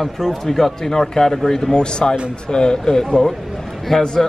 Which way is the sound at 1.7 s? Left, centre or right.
Left.